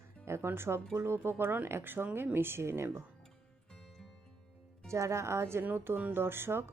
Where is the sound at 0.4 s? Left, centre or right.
Right.